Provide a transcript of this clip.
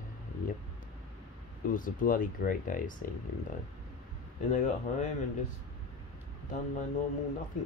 Yep. It was a bloody great day seeing him though. Then I got home and just done my normal nothing.